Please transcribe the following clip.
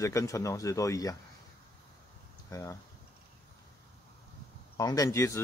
跟传统式都一样，对啊，黄电极值。